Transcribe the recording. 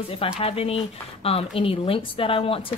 If I have any links that I want to